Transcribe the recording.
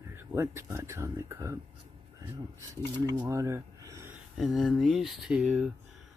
There's wet spots on the cup. I don't see any water. And then these two.